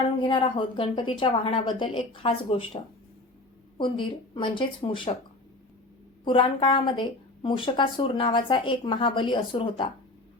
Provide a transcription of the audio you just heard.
जाणून घेणार आहोत गणपतीच्या वाहनाबद्दल एक खास गोष्ट. उंदीर म्हणजेच मूषक. पुराण काळामध्ये मूषकासूर नावाचा एक महाबली असुर होता.